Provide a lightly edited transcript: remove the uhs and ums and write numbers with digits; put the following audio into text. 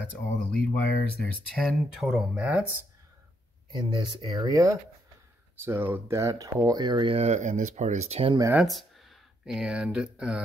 That's all the lead wires. There's 10 total mats in this area. So that whole area and this part is 10 mats. And